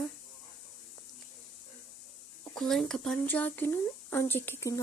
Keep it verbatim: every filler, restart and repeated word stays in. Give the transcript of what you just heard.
Okulların kapanacağı günün önceki günü.